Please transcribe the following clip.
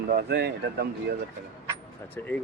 আছে, এটার দাম 2000 টাকা। আচ্ছা, এই।